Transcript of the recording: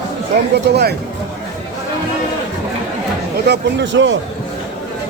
কম কত ভাই? কত? 1500।